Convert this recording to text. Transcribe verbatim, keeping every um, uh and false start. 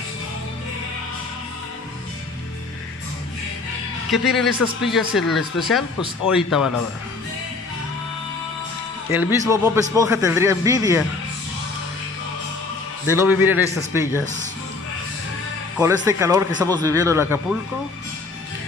¿Qué tienen estas piñas en el especial? Pues ahorita van a ver. El mismo Bob Esponja tendría envidia de no vivir en estas piñas. Con este calor que estamos viviendo en Acapulco.